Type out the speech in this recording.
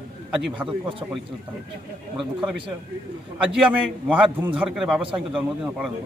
ଆଜି ଭାରତବର୍ଷ ପରିଚାଳିତ ହେଉଛି। ବଡ଼ ଦୁଃଖର ବିଷୟ, ଆଜି ଆମେ ମହା ଧୁମଧାଡ଼କରେ ବାବାସାହେବଙ୍କ ଜନ୍ମଦିନ ପାଳନ।